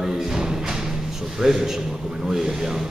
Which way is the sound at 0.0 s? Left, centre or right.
Centre.